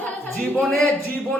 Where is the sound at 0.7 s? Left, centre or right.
Left.